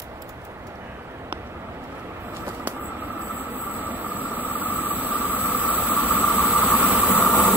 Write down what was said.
(no speech)